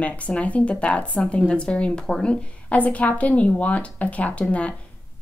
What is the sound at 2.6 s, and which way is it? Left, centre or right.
A woman's voice, left.